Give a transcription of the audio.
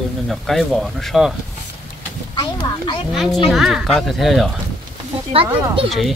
Nhỏ cái vỏ nó sao? Cá cái thế rồi. Chị.